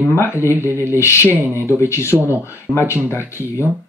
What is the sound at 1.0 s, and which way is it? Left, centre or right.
Speech, left.